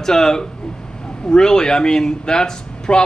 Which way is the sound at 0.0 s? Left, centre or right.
Centre.